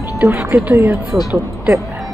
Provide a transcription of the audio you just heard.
糸ふけというやつを取って。